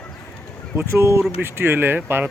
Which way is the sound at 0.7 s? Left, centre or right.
Right.